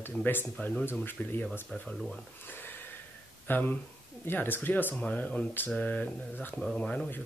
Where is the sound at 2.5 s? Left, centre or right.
Left.